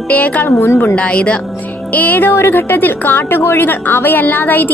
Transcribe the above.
മുട്ടയേക്കാൾ മുൻപുണ്ടായത്. ഏതോ ഒരു ഘട്ടത്തിൽ കാട്ടുകോഴികൾ അവയല്ലാതായി.